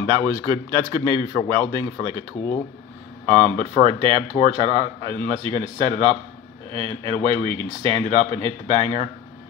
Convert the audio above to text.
That was good. That's good maybe for welding, for like a tool. But for a dab torch, unless you're going to set it up in a way where you can stand it up and hit the banger.